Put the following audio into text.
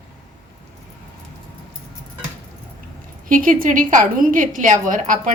ही खिचडी काढून घेतल्यावर आपण